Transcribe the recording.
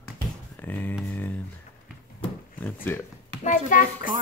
And that's it. My facts.